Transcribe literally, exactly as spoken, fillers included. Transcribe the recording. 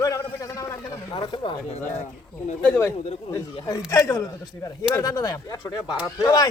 আর খেলবা? এই যে ভাই। এই যে হলো তো দোস্ত, এবার এবার জানবা। একশো টাকা বাড়াতে। ভাই।